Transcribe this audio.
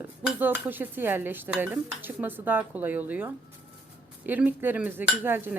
Buzdolabı poşeti yerleştirelim. Çıkması daha kolay oluyor. İrmiklerimizi güzelce.